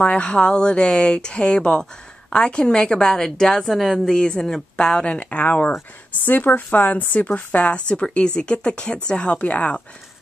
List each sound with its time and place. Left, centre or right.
0.0 s a woman's voice: left; by 4.0 s centre
4.0 s a woman's voice: centre